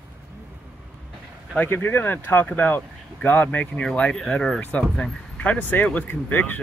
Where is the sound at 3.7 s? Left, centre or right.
Left.